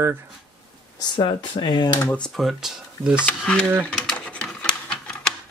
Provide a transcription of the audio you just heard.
Set, and let's put this here.